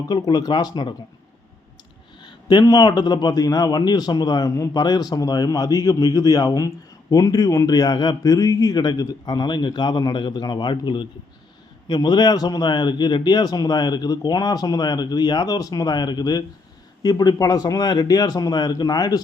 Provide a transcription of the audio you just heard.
மக்களுக்குள்ள cross நடக்கும். தென் மாவட்டத்தில் பார்த்திங்கன்னா வன்னியர் சமுதாயமும் பறையர் சமுதாயமும் அதிக மிகுதியாகவும் ஒன்றியாக பெருகி கிடக்குது. அதனால் இங்கே காதல் நடக்கிறதுக்கான வாய்ப்புகள் இருக்குது. இங்கே முதலியார் சமுதாயம் இருக்குது, ரெட்டியார் சமுதாயம் இருக்குது, கோனார் சமுதாயம் இருக்குது, யாதவர் சமுதாயம் இருக்குது. இப்படி பல சமுதாயம், ரெட்டியார் சமுதாயம் இருக்குது, நாயுடு.